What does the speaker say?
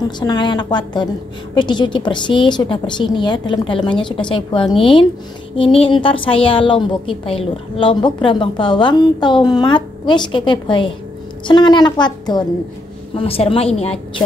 Senengannya anak wadon. Wis dicuci bersih, sudah bersih nih ya, dalam-dalamannya sudah saya buangin. Ini ntar saya lomboki bae lur. Lombok, brambang, bawang, tomat, wis keke bae. Senengannya anak wadon. Mama Serma ini aja.